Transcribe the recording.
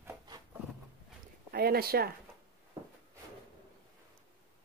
Ayan na siya.